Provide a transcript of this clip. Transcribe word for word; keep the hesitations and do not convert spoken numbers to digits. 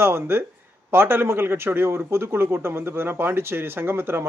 வந்து பாட்டாளி மக்கள் கட்சியுடைய ஒரு பொதுக்குழு கூட்டம் வந்து பார்த்தீங்கன்னா பாண்டிச்சேரி சங்கமித்ரா.